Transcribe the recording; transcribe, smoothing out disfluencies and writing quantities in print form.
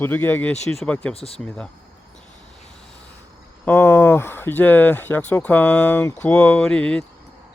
부득이하게 쉴 수밖에 없었습니다. 이제 약속한 9월이